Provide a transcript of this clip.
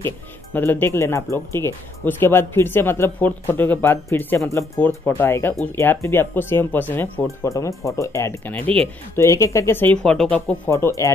है, मतलब देख लेना आप लोग, ठीक है। उसके बाद फिर से मतलब फोर्थ फोटो के बाद फिर से मतलब फोर्थ फोटो आएगा, उस यहाँ पे भी आपको सेम प्रोसेस में फोर्थ फोटो में फोटो ऐड करना है, ठीक है। तो एक एक करके सही फोटो का आपको फोटो ऐड।